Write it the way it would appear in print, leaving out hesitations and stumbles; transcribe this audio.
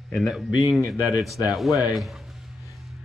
And that being that it's that way,